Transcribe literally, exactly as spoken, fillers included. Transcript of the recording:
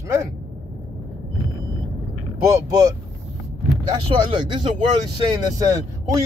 Men. But, but that's why, look, this is a worldly saying that says, who you